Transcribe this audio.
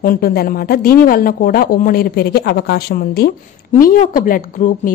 ఉంటుందన్నమాట. దీని వలన కూడా ఉమ్ము నీరు పెరిగే అవకాశం ఉంది. మీ యొక్క బ్లడ్ గ్రూప్, మీ